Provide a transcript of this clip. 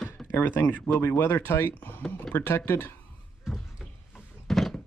Everything will be weather tight, protected.